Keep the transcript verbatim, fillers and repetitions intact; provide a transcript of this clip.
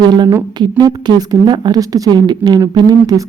వీళ్లను kidnap case కింద arrest చేయండి, నేను పిన్నిని తీసుకు.